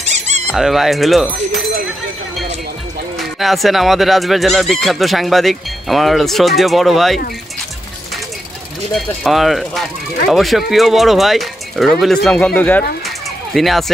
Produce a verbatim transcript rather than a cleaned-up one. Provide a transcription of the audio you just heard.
আরে ভাই হলো আছেন আমাদের রাজবাড়ী জেলার বিখ্যাত সাংবাদিক, আমার শ্রদ্ধেয় বড় ভাই, আমার অবশ্য প্রিয় বড় ভাই রবিউল ইসলাম খন্দকার, তিনি আছেন।